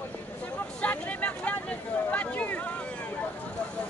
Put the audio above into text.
C'est pour ça que les Mariannes, elles sont battues.